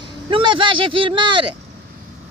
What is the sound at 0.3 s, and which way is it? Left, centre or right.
Speech, right.